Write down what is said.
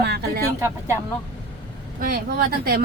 มากันแล้ว ที่จริงขับประจำเนาะ ไม่เพราะว่าตั้งแต่